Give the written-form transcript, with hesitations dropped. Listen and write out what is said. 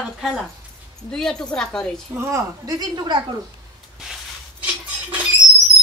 खाय ला। दुइये टुकड़ा करै छी। हाँ, 2-3 टुकड़ा करू।